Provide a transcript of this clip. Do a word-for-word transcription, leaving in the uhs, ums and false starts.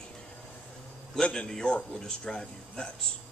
Lived in New York will just drive you nuts.